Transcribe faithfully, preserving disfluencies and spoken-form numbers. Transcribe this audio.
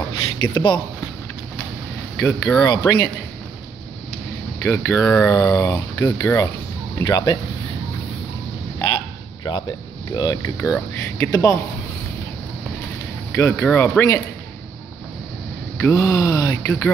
Get the ball. Good girl. Bring it. Good girl. Good girl. And drop it. Ah, drop it. Good, good girl. Get the ball. Good girl. Bring it. Good, good girl.